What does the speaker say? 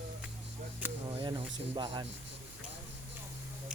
Oh, ayan oh, simbahan.